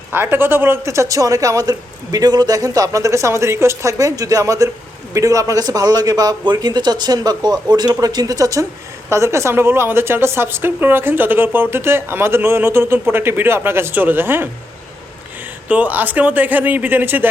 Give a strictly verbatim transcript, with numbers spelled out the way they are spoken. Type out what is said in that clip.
আর একটা কথা বলে রাখতে চাচ্ছি, অনেকে আমাদের ভিডিওগুলো দেখেন, তো আপনাদের কাছে আমাদের রিকোয়েস্ট থাকবে, যদি আমাদের ভিডিওগুলো আপনার কাছে ভালো লাগে বা ঘড়ি কিনতে চাচ্ছেন বা অরিজিনাল প্রোডাক্ট কিনতে চাচ্ছেন, তাদের কাছে আমরা বলবো আমাদের চ্যানেলটা সাবস্ক্রাইব করে রাখেন, যাতে করে পরবর্তীতে আমাদের নতুন নতুন প্রোডাক্টের ভিডিও আপনার কাছে চলে যায়। হ্যাঁ, তো আজকের মতো এখানেই বিদায় নিচ্ছি।